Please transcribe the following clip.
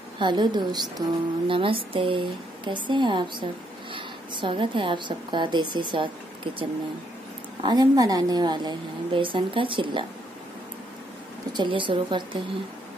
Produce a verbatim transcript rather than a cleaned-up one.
Hello दोस्तों, नमस्ते। कैसे हैं आप सब? स्वागत है आप सबका देसी स्वाद किचन में। आज हम बनाने वाले हैं बेसन का चिल्ला। तो चलिए शुरू करते हैं।